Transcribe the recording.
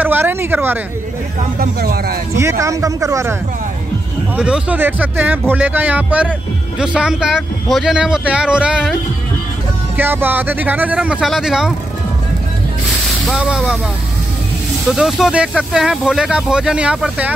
करवा रहे हैं, नहीं करवा रहे हैं? ये काम कम करवा रहा है। ये काम कम करवा रहा है। तो दोस्तों देख सकते हैं भोले का यहाँ पर जो शाम का भोजन है वो तैयार हो रहा है। क्या बात है, दिखाना जरा मसाला दिखाओ। वाह वाह वाह वाह। तो दोस्तों देख सकते हैं भोले का भोजन यहाँ पर तैयार।